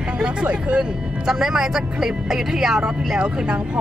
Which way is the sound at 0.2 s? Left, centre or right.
Right.